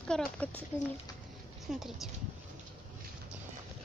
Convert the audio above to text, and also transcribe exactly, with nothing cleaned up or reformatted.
Карабкаться на нее. Смотрите.